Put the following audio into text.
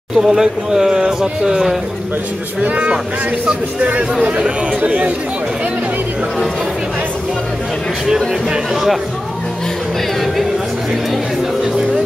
Toch wel leuk om wat... Beetje de sfeer te pakken. De sfeer erin. Ja.